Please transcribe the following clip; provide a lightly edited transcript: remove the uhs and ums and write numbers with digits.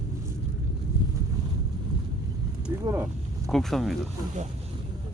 이거는 국사입니다.